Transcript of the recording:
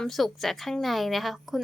สุขจากข้างในนะคะ คุณ